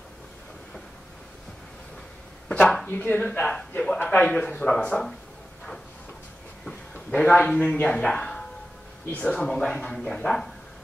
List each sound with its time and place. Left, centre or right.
2.6 s speech: centre
2.9 s speech: left
3.8 s a sound: centre
4.2 s speech: centre
6.6 s a sound: centre
7.2 s speech: centre